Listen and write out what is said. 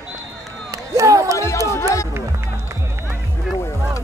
Yeah, nobody else. Give it away. Give it away.